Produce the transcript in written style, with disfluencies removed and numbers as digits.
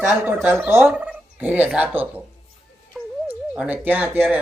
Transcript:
ચાલતો ચાલતો ઘરે જાતો હતો અને ત્યાં ત્યારે.